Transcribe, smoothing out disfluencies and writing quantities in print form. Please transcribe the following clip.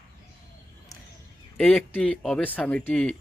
এই একটি অবেসাম, এটি